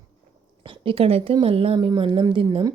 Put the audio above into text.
ఇక్కడైతే మళ్ళీ మేము అన్నం తిన్నాం.